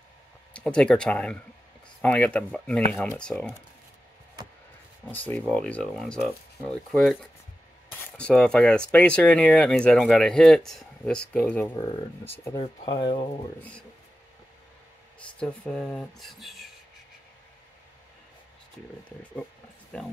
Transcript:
We'll take our time. I only got the mini helmet, so I'll sleeve all these other ones up really quick. So if I got a spacer in here, that means I don't got a hit. This goes over in this other pile. Where's stuff at? Just do it right there. Oh, it's down.